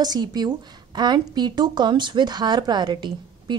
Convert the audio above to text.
CPU and P2 comes with higher priority.